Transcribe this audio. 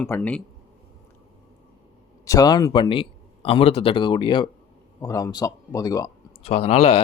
பண்ணி சேர்ன் பண்ணி அமிர்தத்தை எடுக்கக்கூடிய ஒரு அம்சம் பொதுவாக. ஸோ அதனால்.